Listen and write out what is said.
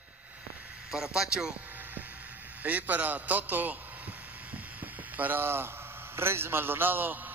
Para Pacho, ahí para Toto, para Reyes Maldonado.